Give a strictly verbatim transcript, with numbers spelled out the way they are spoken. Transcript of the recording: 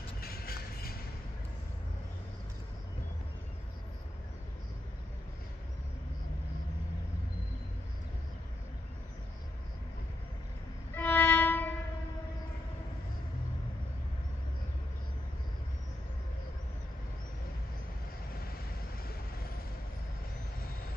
(no speech)